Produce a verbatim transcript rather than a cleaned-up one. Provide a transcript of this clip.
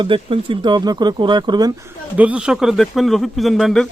দেখবেন, চিন্তা ভাবনা করে ক্রয় করবেন, ধৈর্য সহকারে দেখবেন। রফিক পিজন ব্র্যান্ডের।